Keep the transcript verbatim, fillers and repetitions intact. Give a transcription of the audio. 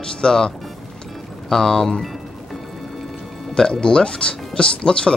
The, um, that lift. Just let's for the